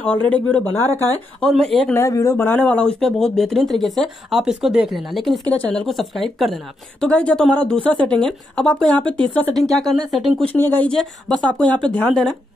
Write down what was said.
Already एक video बना रखा है और मैं एक नया वीडियो बनाने वाला हूँ, इस पर बहुत बेहतरीन तरीके से आप इसको देख लेना, लेकिन इसके लिए चैनल को सब्सक्राइब कर देना। तो गाइस ये तो हमारा दूसरा सेटिंग है। अब आपको यहाँ पे तीसरा सेटिंग क्या करना है, सेटिंग कुछ नहीं है गाइस, बस आपको यहाँ पे ध्यान देना।